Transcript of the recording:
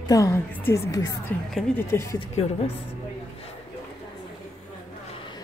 Так, здесь быстренько. Видите, Fit Curves.